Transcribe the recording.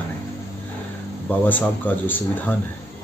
बाबा साहब का जो संविधान है।